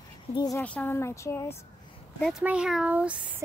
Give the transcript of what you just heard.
These are some of my chairs. That's my house.